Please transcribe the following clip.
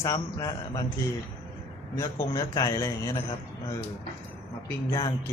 ซ้ำนะบางที เนื้อกงเนื้อไก่อะไรอย่างเงี้ยนะครับ เออ มาปิ้งย่างกิน